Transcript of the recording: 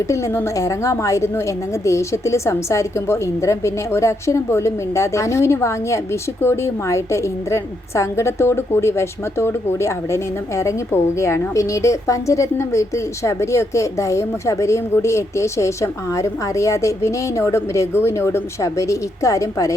വീട്ടിൽ നിന്നൊന്ന് ഇറങ്ങാമായിരുന്നു എന്നങ്ങ് ദേഷ്യത്തിൽ സംസാരിക്കുമ്പോൾ ഇന്ദ്രൻ പിന്നെ ഒരക്ഷരം പോലും മിണ്ടാതെ അനുവിന് വാങ്ങിയ വിഷുക്കോടിയുമായിട്ട് ഇന്ദ്രൻ സങ്കടത്തോടു കൂടി വിഷമത്തോടു കൂടി അവിടെ നിന്നും ഇറങ്ങി പോവുകയാണ്. പിന്നീട് പഞ്ചരത്നം വീട്ടിൽ ശബരിയൊക്കെ ദയയും ശബരിയും കൂടി എത്തിയ ശേഷം ആരും അറിയാതെ വിനയനോടും രഘുവിനോടും ശബരി ഇക്കാര്യം.